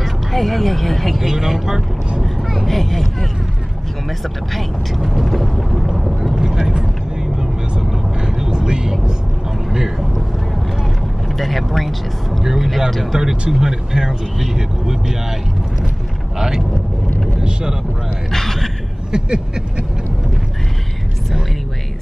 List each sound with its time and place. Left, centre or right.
0.0 s speech: centre
1.3 s speech: centre
2.2 s speech: centre
4.6 s vehicle: centre
6.4 s vehicle: centre
8.4 s vehicle: right
9.7 s vehicle: centre
11.3 s speech: centre
17.4 s speech: centre
18.3 s speech: centre
19.1 s a sound: centre